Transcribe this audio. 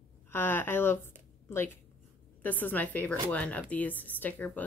I love, like, this is my favorite one of these sticker books.